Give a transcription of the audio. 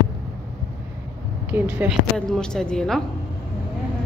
كاين فيه حتى هاد المرتديله.